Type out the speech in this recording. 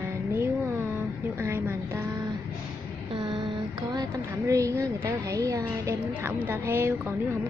Nếu ai mà người ta có tấm thảm riêng á, người ta có thể đem tấm thảm người ta theo, còn nếu không.